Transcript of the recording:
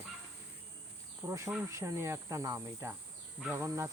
প্রশংসনীয় একটা নাম এটা জগন্নাথ।